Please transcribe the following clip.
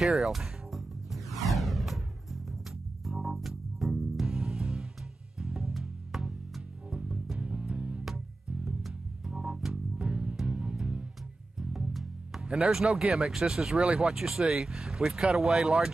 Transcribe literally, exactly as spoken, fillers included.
Material. And there's no gimmicks. This is really what you see. We've cut away large